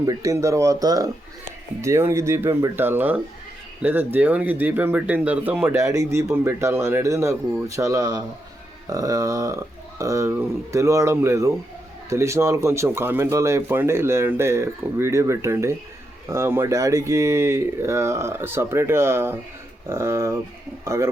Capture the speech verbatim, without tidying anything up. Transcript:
పెట్టిన తర్వాత దేవునికి దీపం పెట్టాలనా, లేదా దేవునికి దీపం పెట్టిన తర్వాత మా డాడీకి దీపం పెట్టాలనా అనేది నాకు చాలా తెలియడం లేదు. తెలిసిన వాళ్ళు కొంచెం కామెంట్లలో చెప్పండి, లేదంటే వీడియో పెట్టండి. మా డాడీకి సపరేట్గా అగర్.